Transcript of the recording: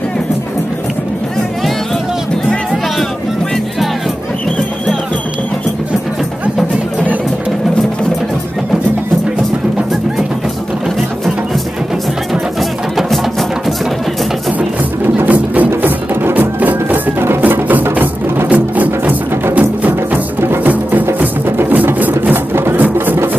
(no speech)